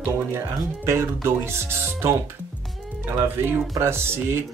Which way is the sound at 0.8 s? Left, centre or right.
Right.